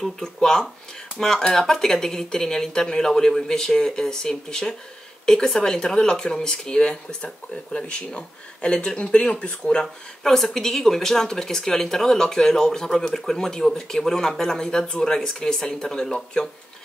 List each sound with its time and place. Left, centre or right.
0.0 s speech: centre
10.3 s speech: centre